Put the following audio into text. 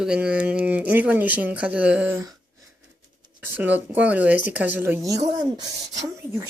여기는 일반 유심 카드 슬롯과 그리고 SD 카드 슬롯. 이건 한 360.